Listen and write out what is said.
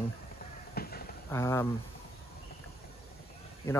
You know,